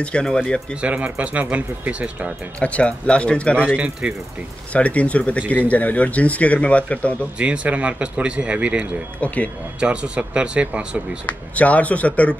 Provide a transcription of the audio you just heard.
क्या होने वाली है आपकी? सर हमारे पास ना 150 से स्टार्ट है। अच्छा, लास्ट रेंज कहाँ जाएगी? 350, 350 रुपये तक की रेंज आने वाली है। और जीन्स की अगर मैं बात करता हूँ तो? जीन्स सर हमारे पास थोड़ी सी हैवी रेंज है। ओके। 470 से 520 रुपये। 470 रुपये।